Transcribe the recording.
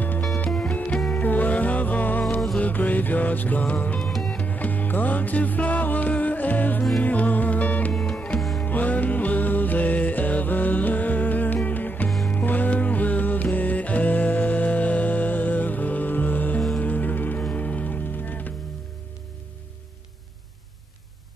Where have all the graveyards gone? Gone to flower, everyone. When will they ever learn? When will they ever learn?